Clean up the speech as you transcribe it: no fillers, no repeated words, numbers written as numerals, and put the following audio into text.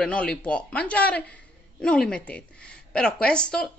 Non li può mangiare, non li mettete. Però questo.